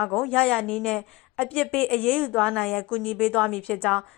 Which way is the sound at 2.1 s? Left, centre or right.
Centre.